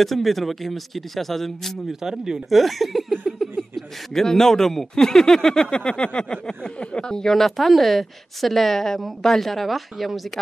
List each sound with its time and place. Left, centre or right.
0.0 s speech: centre
1.9 s speech: centre
2.5 s speech: centre
3.1 s chuckle: centre
4.2 s a man's voice: centre
5.0 s a sound: centre
5.8 s a sound: left
6.8 s speech: left
7.1 s a man's voice: centre
7.4 s speech: centre